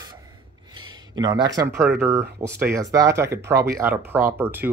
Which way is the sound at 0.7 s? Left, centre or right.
Centre.